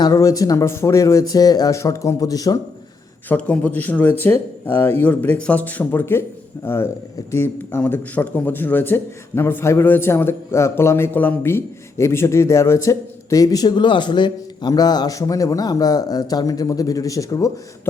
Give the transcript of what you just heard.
আরও রয়েছে নাম্বার 4-এ রয়েছে short composition. Short composition রয়েছে your breakfast সম্পর্কে একটি আমাদের শর্ট কম্পোজিশন রয়েছে। নাম্বার 5-এ রয়েছে আমাদের কলাম এ, কলাম বি, এই বিষয়টি দেওয়া রয়েছে। তো এই বিষয়গুলো আসলে আমরা আর সময় নেব না, আমরা 4 মিনিটের মধ্যে ভিডিওটি শেষ করব। তো।